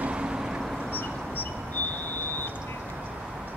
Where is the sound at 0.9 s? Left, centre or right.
Left.